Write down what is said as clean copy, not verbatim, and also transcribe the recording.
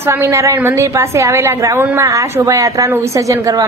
સ્વામિનારાયણ મંદિર પાસે આવેલા ગ્રાઉન્ડમાં આ શોભાયાત્રાનું વિસર્જન કરવામાં.